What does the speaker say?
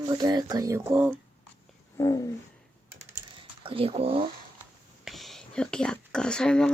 친구들, 그리고 여기 아까 설명.